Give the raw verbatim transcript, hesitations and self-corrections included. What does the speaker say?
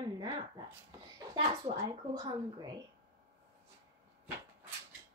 Now that's, that's what I call hungry.